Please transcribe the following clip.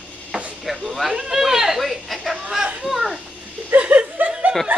I got a lot. Wait, wait, I got a lot more.